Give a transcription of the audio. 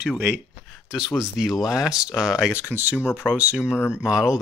28. This was the last, I guess, consumer prosumer model.